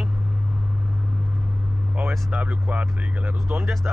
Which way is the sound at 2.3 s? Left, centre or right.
Right.